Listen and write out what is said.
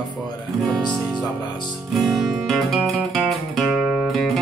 Afora. Para vocês, um abraço.